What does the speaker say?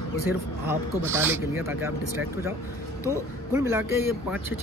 वो सिर्फ आपको बताने के लिए, ताकि आप डिस्ट्रैक्ट हो जाओ। तो कुल मिला के ये 5-6।